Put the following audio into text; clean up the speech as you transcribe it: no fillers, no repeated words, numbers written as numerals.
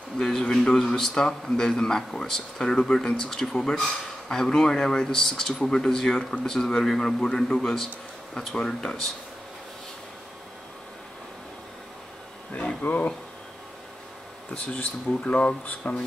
There is Windows Vista and there is the Mac OS X, 32-bit and 64-bit. I have no idea why this 64-bit is here, but this is where we're going to boot into because that's what it does. There you go. This is just the boot logs coming.